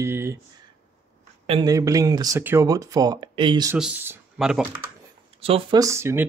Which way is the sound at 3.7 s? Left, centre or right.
Centre.